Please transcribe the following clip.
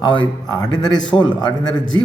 Ordinary soul, ordinary ಜೀವ.